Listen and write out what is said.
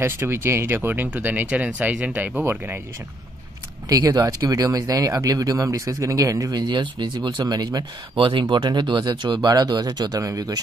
Has to be changed according to the nature and size and type of organization. ठीक है, तो आज की वीडियो में इतना ही। अगले वीडियो में हम डिस्कस करेंगे Henry Fayol's principles of management, बहुत ही इंपॉर्टेंट है, 2012 2014 में भी क्वेश्चन।